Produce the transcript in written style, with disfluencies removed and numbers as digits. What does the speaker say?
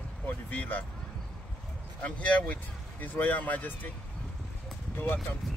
Port Vila. I'm here with His Royal Majesty. You're welcome.